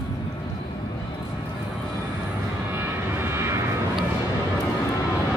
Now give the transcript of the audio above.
(no speech)